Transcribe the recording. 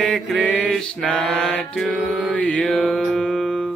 Krishna to you.